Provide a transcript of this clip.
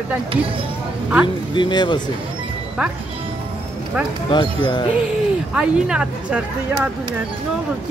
Git. At. Düğmeye basayım. Bak. Bak. Bak ya. Ay yine atacaktı ya Bülent. Ne olur.